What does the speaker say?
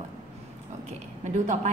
โอเค มาดูต่อไป